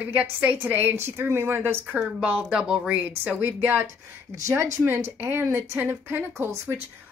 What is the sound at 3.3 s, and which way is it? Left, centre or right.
Speech, right.